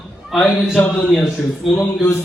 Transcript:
Ayrıcalığını yaşıyorsun. Onun.